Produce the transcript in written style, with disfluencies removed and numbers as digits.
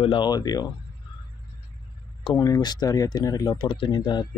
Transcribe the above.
La odio. Como me gustaría tener la oportunidad.